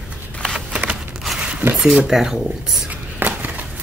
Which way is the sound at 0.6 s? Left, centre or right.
Right.